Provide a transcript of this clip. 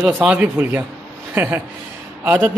तो सांस भी फूल गया। आदत।